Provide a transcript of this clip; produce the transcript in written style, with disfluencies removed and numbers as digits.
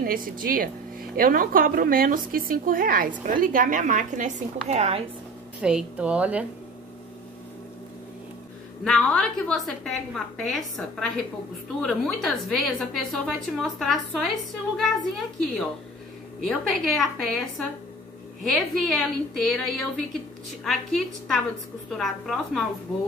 Nesse dia, eu não cobro menos que R$ 5. Pra ligar minha máquina é R$ 5. Feito, olha. Na hora que você pega uma peça pra repor costura, muitas vezes a pessoa vai te mostrar só esse lugarzinho aqui, ó. Eu peguei a peça, revi ela inteira e eu vi que aqui estava descosturado próximo aos bolsos.